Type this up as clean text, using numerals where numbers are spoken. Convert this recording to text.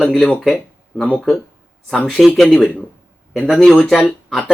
എങ്കിലുമൊക്കെ നമുക്ക് സംശയിക്കേണ്ടി വരുന്നു. എന്തെന്ന് ചോദിച്ചാൽ.